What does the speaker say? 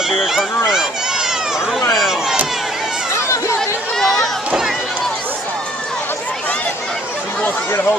Here, turn around. Turn around. She wants to get a hold.